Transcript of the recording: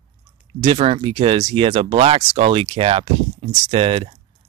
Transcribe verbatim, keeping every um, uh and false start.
Different because he has a black Scully cap instead.